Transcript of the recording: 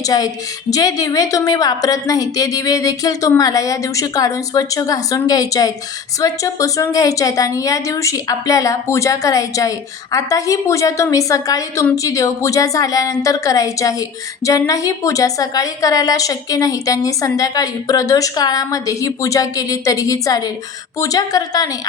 आहेत. जे दिवे तुम्ही वापरत नाही ते दिवे देखील तुम्हाला या दिवशी काढून स्वच्छ घासून घ्यायचे आहेत, स्वच्छ पुसून घ्यायचे आहेत आणि या दिवशी आपल्याला पूजा करायची आहे. आता ही पूजा तुम्ही सकाळी तुमची देवपूजा झाल्यानंतर करायची आहे. ज्यांना ही पूजा सकाळी करायला शक्य नाही त्यांनी संध्याकाळी प्रदोष काळामध्ये ही पूजा केली तरीही चालेल. पूजा करताना.